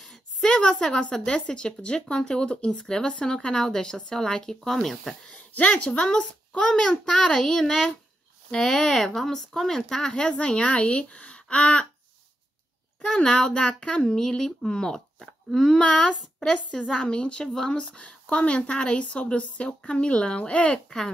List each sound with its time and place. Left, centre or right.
0.4 s a woman's voice: centre
4.6 s speech: centre
5.5 s a woman's voice: left
5.9 s speech: centre
7.3 s speech: centre
8.6 s speech: left
8.9 s speech: centre; by 11.4 s left
11.4 s a sound: left
13.0 s speech: centre
14.0 s speech: centre
15.8 s speech: left